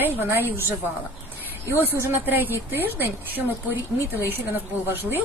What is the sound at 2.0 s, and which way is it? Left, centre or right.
A woman's voice, right.